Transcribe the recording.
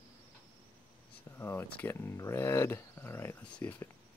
So it's getting red. All right, let's see if it